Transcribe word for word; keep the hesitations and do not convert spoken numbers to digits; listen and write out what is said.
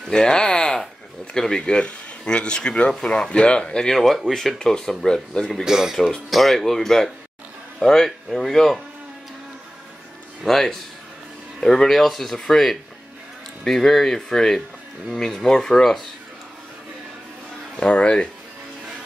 Yeah, that's gonna be good. We have to scoop it up, put it on. Yeah, and you know what? We should toast some bread. That's gonna be good on toast. All right, we'll be back. All right, here we go. Nice. Everybody else is afraid. Be very afraid. It means more for us. Alrighty.